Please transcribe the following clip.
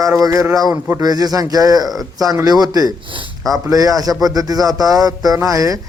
वगैरे राहून फुटव्याची संख्या चांगली होते. आपलं हे अशा पद्धतीचं आता तण आहे.